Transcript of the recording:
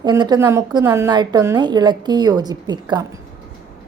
എന്നിട്ട് നമുക്ക് നന്നായിട്ടൊന്ന് ഇളക്കി യോജിപ്പിക്കാം.